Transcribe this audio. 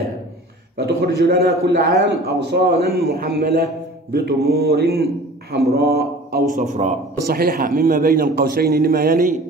فتخرج لنا كل عام أغصانا محملة بتمور حمراء أو صفراء. صحيحة مما بين القوسين لما يلي.